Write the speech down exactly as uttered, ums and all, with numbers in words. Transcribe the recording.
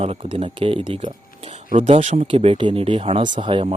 ನಾಲ್ಕು ದಿನಕ್ಕೆ ಇದೀಗ ವೃದ್ಧಾಶ್ರಮಕ್ಕೆ ಭೇಟಿ ನೀಡಿ ಹಣ ಸಹಾಯ.